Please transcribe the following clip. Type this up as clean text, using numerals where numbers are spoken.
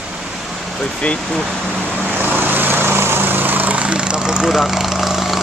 Foi feito esse tapa-buraco.